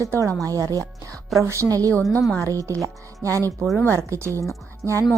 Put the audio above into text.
വർഷത്തോളമായി അറിയാം. പ്രൊഫഷണലി ഒന്നും മാറിയിട്ടില്ല. ഞാനിപ്പോഴും വർക്ക് ചെയ്യുന്നു. ഞാൻ.